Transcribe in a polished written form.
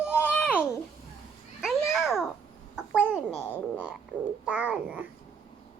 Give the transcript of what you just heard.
Ano?